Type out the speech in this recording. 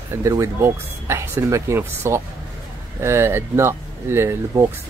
Android box أحسن ما كاين في السوق. عندنا ال box.